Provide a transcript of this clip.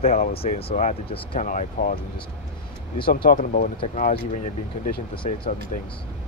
The hell I was saying, so I had to just kind of like pause and just, this is what I'm talking about when the technology, when you're being conditioned to say certain things.